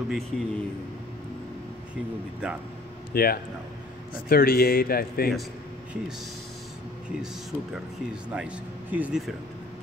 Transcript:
He will be done. Yeah. Now. It's 38, I think. Yes, he's super. He's nice. He's different.